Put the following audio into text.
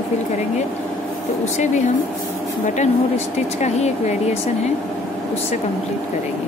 Fill करेंगे तो उसे भी हम button whole stitch का ही एक वेरिएशन है उससे कंप्लीट करेंगे।